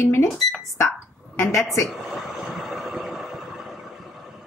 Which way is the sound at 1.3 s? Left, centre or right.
Left.